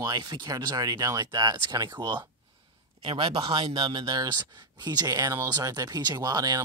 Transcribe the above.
Life. The character's already done like that. It's kind of cool. And right behind them, and there's PJ Animals right there, PJ Wild Animals.